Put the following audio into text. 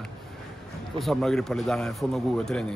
Få samla gruppa litt der nede, få noen gode treninger.